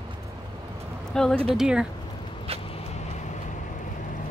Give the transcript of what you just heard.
Oh, look at the deer.